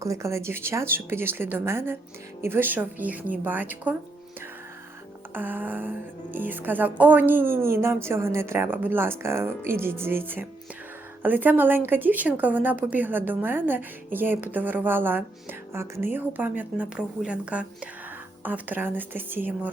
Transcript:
Покликала дівчат, щоб підійшли до мене, і вийшов їхній батько і сказав: "О, ні, ні, ні, нам цього не треба, будь ласка, ідіть звідси". Але ця маленька дівчинка, вона побігла до мене, і я їй подарувала книгу "Пам'ятна прогулянка" автора Анастасії.